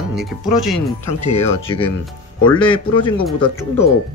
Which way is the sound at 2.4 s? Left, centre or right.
Centre.